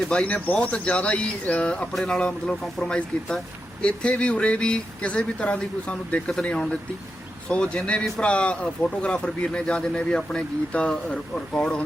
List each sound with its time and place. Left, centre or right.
0.1 s speech: centre